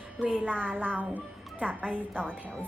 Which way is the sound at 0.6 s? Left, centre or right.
Right.